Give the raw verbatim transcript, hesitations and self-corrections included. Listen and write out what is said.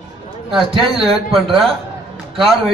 நான் ஸ்டேஜில் வெயிட் பண்ணுறேன். கார்.